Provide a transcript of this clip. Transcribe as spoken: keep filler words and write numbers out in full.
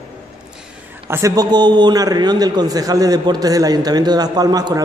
Hace poco hubo una reunión del concejal de Deportes del Ayuntamiento de Las Palmas con